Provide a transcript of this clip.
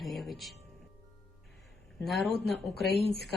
Гевич. Народна українська.